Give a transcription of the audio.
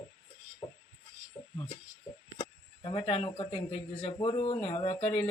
ટમેટાનું cutting થઈ ગયું છે પૂરું ને હવે કરી.